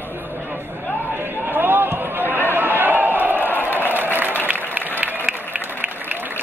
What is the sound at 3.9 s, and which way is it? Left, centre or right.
Applause, right.